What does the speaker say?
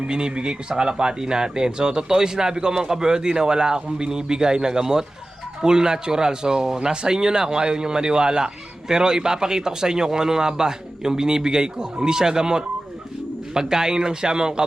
Binibigay ko sa kalapati natin. So, totoo yung sinabi ko, mga ka-birdie, na wala akong binibigay na gamot. Full natural. So, nasa inyo na kung ayaw nyo maniwala. Pero ipapakita ko sa inyo kung ano nga ba yung binibigay ko. Hindi siya gamot. Pagkain lang siya, mga.